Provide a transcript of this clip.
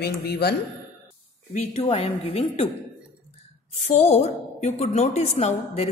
Giving V1, V2 I am giving 2. 4, you could notice now there